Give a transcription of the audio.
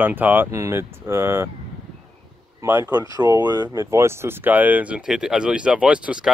Implantaten, mit Mind Control, mit Voice to Skull, Synthetik. Also ich sag, Voice to Skull.